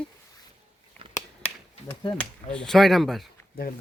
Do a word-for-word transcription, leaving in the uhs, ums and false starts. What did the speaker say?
দেখছেন, এই দেখেন, ছয় নাম্বার। দেখেন।